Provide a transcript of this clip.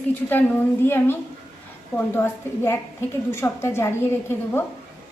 কিছুটা নুন দিয়ে আমি 1 থেকে 2 সপ্তাহ জারিয়ে রেখে দেবো।